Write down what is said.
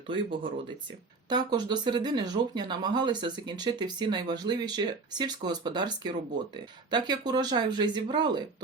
Богородиці. Також до середини жовтня намагалися закінчити всі найважливіші сільськогосподарські роботи. Так як урожай вже зібрали, то